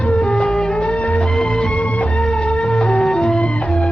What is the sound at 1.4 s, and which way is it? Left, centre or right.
Music, left.